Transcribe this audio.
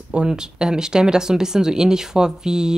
Und ich stelle mir das so ein bisschen so ähnlich vor wie